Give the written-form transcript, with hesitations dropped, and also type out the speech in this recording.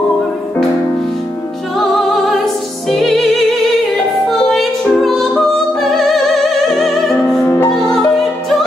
Just see if I trouble them.